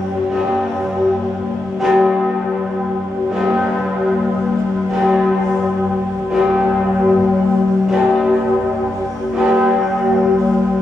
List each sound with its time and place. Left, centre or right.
1.9 s church bell: centre
7.9 s church bell: centre
9.5 s church bell: centre